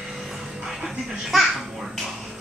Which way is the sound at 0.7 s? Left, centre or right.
Centre.